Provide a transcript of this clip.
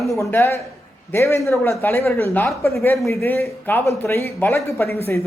கொண்ட தேவேந்திரகுல தலைவர்கள் 40 பேர் மீது காவல்துறை வழக்கு பதிவு செய்துள்ளது.